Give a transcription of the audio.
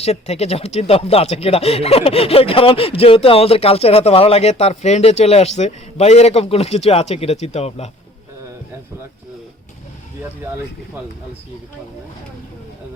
থেকে যাওয়ার চিন্তা ভাবনা আছে কিনা, কারণ যেহেতু আমাদের কালচার এত ভালো লাগে, তার ফ্রেন্ডে চলে আসছে, ভাই এরকম কোনো কিছু আছে কিনা চিন্তা ভাবনা? Er fragt, wie hat dir alles gefallen, alles hier gefallen? Ne?